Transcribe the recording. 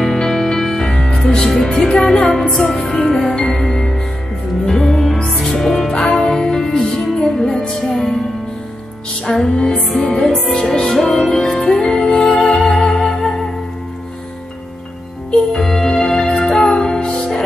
Ktoś wytyka nam co chwilę w mróz czy upał, w zimie, w lecie, szans niedostrzeżonych tyle. I ktoś.